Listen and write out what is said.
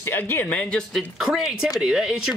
Again, man, just creativity. It's your